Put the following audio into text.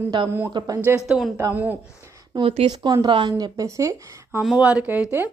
ఉంటాము, అక్కడ పనిచేస్తూ ఉంటాము, నువ్వు తీసుకొని రా అని చెప్పేసి అమ్మవారికి అయితే.